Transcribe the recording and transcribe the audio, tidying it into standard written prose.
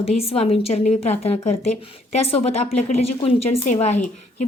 ही स्वामींचरणी मी प्रार्थना करते. त्यासोबत आपल्याकडे जी कुंचन सेवा आहे ही.